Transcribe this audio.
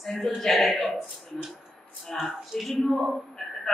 Central জায়গায় অবস্থিত না, সেই জন্য একটা।